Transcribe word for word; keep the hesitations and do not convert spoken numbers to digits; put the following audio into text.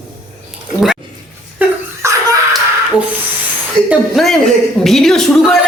উফ, মানে ভিডিও শুরু করার।